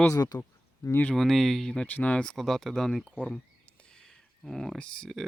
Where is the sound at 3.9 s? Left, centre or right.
Centre.